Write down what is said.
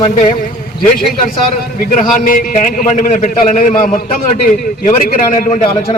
అంటే జయశంకర్ సార్ విగ్రహాన్ని tank bund మీద పెట్టాలనేది మా మొట్టమొదటి ఎవరికి రానటువంటి ఆలోచన.